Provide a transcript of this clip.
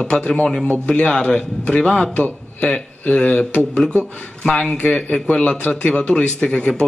Patrimonio immobiliare privato e pubblico, ma anche quella attrattiva turistica che poi.